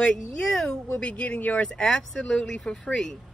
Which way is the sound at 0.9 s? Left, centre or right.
Left.